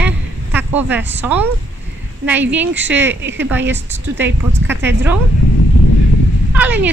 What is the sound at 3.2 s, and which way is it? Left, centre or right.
Speech, right.